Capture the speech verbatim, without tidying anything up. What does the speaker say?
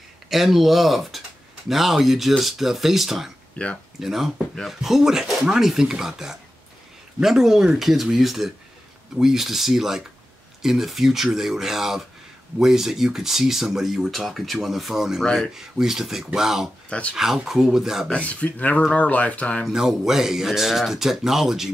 And loved. Now you just uh, FaceTime. Yeah. You know? Yep. Who would Ronnie think about that? Remember when we were kids, we used to, we used to see like in the future they would have ways that you could see somebody you were talking to on the phone. And Right. we, we used to think, wow, That's how cool would that be? That's never in our lifetime. No way. That's Yeah. just the technology.